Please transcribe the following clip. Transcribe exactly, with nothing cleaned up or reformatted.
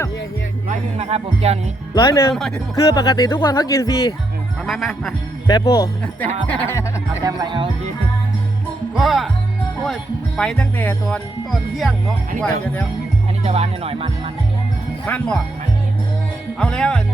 ร้อยหนึ่งนะครับผมแก้วนี้ ร้อยหนึ่งคือปกติทุกคนเขากินฟรี มามามามา แปโป้ เอาเอาแต้มไปเอาโอเค ก็โอ้ยไปตั้งแต่ตอนตอนเที่ยงเนาะ อันนี้จะ ว่าจะแล้ว อันนี้จะหวานหน่อยๆมันมันนิด มันบ่ มันนิด เอาแล้ว.